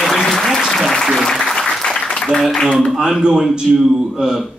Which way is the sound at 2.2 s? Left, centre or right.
Centre.